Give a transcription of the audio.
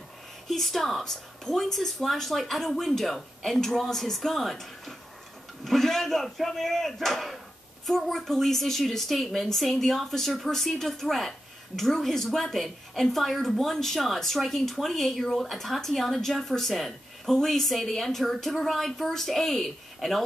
He stops, points his flashlight at a window, and draws his gun. Put your hands up! Show me your hands! Fort Worth police issued a statement saying the officer perceived a threat, drew his weapon, and fired one shot, striking 28-year-old Atatiana Jefferson. Police say they entered to provide first aid and also